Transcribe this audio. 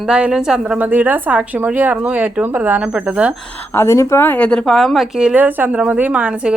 എന്തായാലും ചന്ദ്രമതിയുടെ സാക്ഷിമൊഴിയായിരുന്നു ഏറ്റവും പ്രധാനപ്പെട്ടത്. അതിനിപ്പോൾ എതിർഭാഗം വക്കീൽ ചന്ദ്രമതി മാനസിക